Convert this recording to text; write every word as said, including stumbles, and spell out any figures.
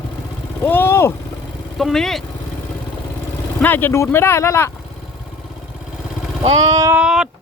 โอ้ ตรงนี้ น่าจะดูดไม่ได้แล้วล่ะ ปอด